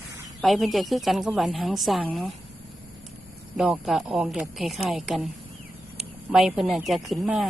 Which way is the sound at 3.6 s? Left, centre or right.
Centre.